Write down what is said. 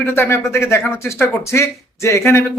ভিডিওতে আমি আপনাদেরকে দেখানোর চেষ্টা করছি যে এখানে আমি।